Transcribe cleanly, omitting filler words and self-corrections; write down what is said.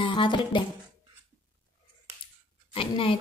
Hoa rất đẹp. Ảnh này.